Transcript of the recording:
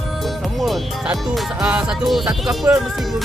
Semua satu couple mesti dua.